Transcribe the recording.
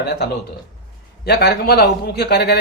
करण्यात आलं होतं. या कार्यक्रमाला उपमुख्य कार्यकारी.